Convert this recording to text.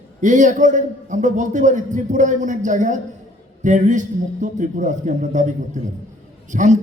এই অ্যাকর্ডে আমরা বলতে পারি ত্রিপুরা এমন এক জায়গা, টেররিস্ট মুক্ত ত্রিপুরা আজকে আমরা দাবি করতে পারি। শান্তি।